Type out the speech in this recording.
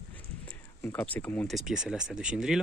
În capse când montez piesele astea de șindrilă.